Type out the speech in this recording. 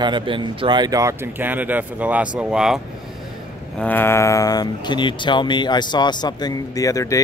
Kind of been dry docked in Canada for the last little while. Can you tell me, I saw something the other day.